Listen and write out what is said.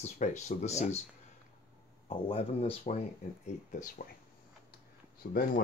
The space. So this is 11 this way and 8 this way. So then what